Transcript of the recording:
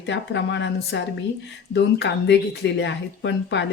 त्या प्रमाणानुसार मी 2 कांदे घेतलेले आहेत, पण पाले.